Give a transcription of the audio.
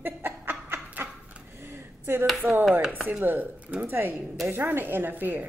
To the sword. See, look, let me tell you, they're trying to interfere.